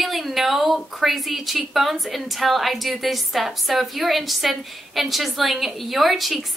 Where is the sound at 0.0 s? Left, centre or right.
Centre.